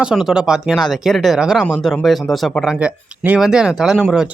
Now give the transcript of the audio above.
சொன்னதோட பார்த்தீங்கன்னா அதை கேட்டுட்டு ரகுராம் வந்து ரொம்பவே சந்தோஷப்படுறாங்க. நீ வந்து எனக்கு தலைநிமிர வச்ச.